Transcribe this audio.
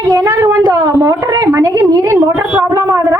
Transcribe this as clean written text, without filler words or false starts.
ಏನಾದ್ರು ಒಂದು ಮೋಟರ್, ಮನೆಗೆ ನೀರಿನ ಮೋಟರ್ ಪ್ರಾಬ್ಲಮ್ ಆದ್ರ.